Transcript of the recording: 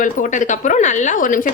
போட்டதுக்கப்புறம் நல்லா ஒரு நிமிஷம்.